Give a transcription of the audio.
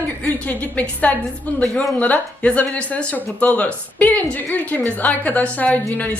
Hangi ülkeye gitmek isterdiniz? Bunu da yorumlara yazabilirseniz çok mutlu oluruz. Birinci ülkemiz arkadaşlar Yunanistan.